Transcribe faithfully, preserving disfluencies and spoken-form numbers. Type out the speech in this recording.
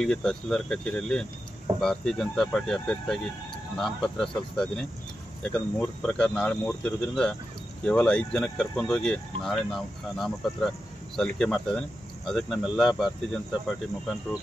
ತಹಸೀಲ್ದಾರ್ ಕಚೇರಿಯಲ್ಲಿ ಭಾರತೀಯ ಜನತಾ ಪಾರ್ಟಿ ಅಭ್ಯರ್ಥಿಯಾಗಿ ನಾಮಪತ್ರ ಸಲ್ಲಿಸ್ತಾ ಇದ್ದೀನಿ. ಯಾಕಂದ್ರೆ ಮುಹೂರ್ತ ಪ್ರಕಾರ ನಾಳೆ ಮುಹೂರ್ತ ಇರೋದ್ರಿಂದ ಕೇವಲ ಐದು ಜನಕ್ಕೆ ಕರ್ಕೊಂಡೋಗಿ ನಾಳೆ ನಾಮ ನಾಮಪತ್ರ ಸಲ್ಲಿಕೆ ಮಾಡ್ತಾ ಇದ್ದೀನಿ. ಅದಕ್ಕೆ ನಮ್ಮೆಲ್ಲ ಭಾರತೀಯ ಜನತಾ ಪಾರ್ಟಿ ಮುಖಂಡರು.